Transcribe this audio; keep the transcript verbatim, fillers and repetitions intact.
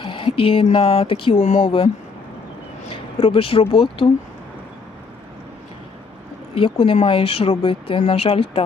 І на такі умови робиш роботу, яку не маєш робити. На жаль, так.